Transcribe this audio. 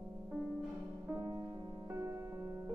(no speech)